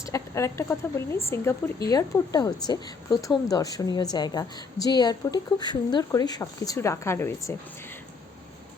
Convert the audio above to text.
আর একটা কথা বলিনি, সিঙ্গাপুর এয়ারপোর্টটা হচ্ছে প্রথম দর্শনীয় জায়গা, যে এয়ারপোর্টে খুব সুন্দর করে সব কিছু রাখা রয়েছে।